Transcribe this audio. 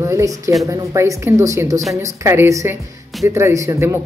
De la izquierda en un país que en 200 años carece de tradición democrática.